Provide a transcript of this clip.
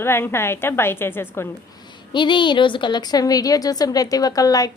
వెంటనే అయితే బై చేసేసుకోండి. ఇది ఈరోజు కలెక్షన్. వీడియో చూసిన ప్రతి ఒక్కరు లైక్.